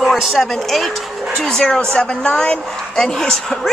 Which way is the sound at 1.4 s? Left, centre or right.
Centre.